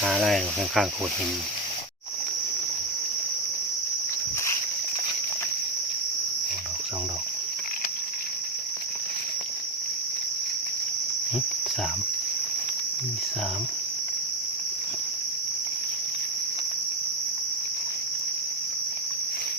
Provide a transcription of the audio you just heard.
หาได้ข้างๆ โขดหิน สองดอก สองดอก สาม มีสาม